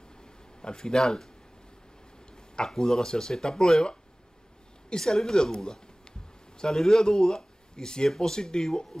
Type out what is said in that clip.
Al final, acudan a hacerse esta prueba y salir de duda. Salir de duda, y si es positivo,